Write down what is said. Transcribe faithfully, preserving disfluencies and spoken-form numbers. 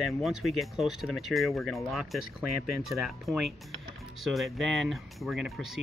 Then once we get close to the material, we're gonna lock this clamp into that point so that then we're gonna proceed.